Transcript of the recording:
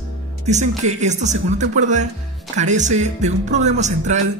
Dicen que esta segunda temporada carece de un problema central.